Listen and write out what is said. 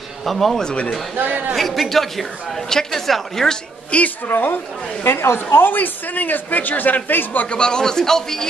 I'm always with it. No, you're not. Hey, Big Doug here. Check this out. Here's Istro, and I was always sending us pictures on Facebook about all his healthy